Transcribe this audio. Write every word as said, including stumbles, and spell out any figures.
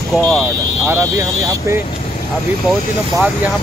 God. और अभी हम यहाँ पे अभी बहुत दिनों बाद यहाँ।